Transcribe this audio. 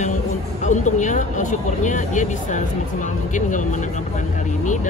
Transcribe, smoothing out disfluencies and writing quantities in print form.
Untungnya, syukurnya dia bisa semaksimal mungkin hingga memenangkan pertandingan kali ini.